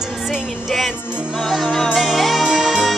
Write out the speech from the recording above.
And sing and dance.